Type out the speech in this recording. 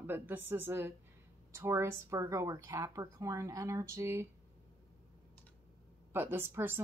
But this is a Taurus, Virgo, or Capricorn energy. But this person